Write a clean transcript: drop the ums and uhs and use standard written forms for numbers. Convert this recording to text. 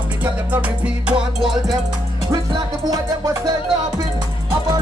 Me girl them not repeat one wall them. Rich like the boy them was sell nothing.